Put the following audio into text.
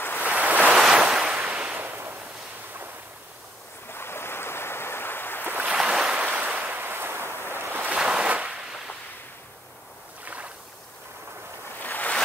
(no speech)